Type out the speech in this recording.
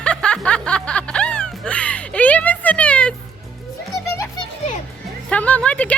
İyi misiniz? Şimdi benim fikrim. Tamam, hadi gel.